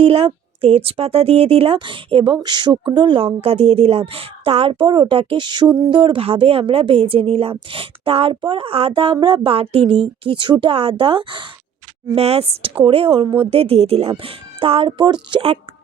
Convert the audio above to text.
দিলাম, তেজপাতা দিয়ে দিলাম এবং শুকনো লঙ্কা দিয়ে দিলাম। তারপর ওটাকে সুন্দরভাবে আমরা ভেজে নিলাম। তারপর আদা আমরা বাটিনি, কিছুটা আদা ম্যাশড করে ওর মধ্যে দিয়ে দিলাম। তারপর এক।